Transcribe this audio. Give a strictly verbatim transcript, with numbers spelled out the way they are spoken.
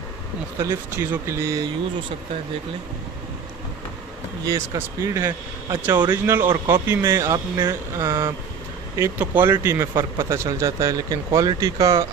मुख्तलिफ़ चीज़ों के लिए यूज़ हो सकता है। देख लें, ये इसका स्पीड है। अच्छा, ओरिजिनल और कॉपी में आपने आ, एक तो क्वालिटी में फ़र्क पता चल जाता है, लेकिन क्वालिटी का।